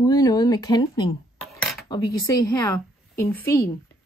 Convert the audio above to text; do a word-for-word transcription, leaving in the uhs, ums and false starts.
Ude noget med kantning. Og vi kan se her en fin.